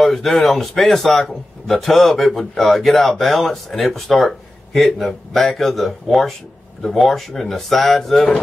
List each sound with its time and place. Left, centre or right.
0.0 s speech: centre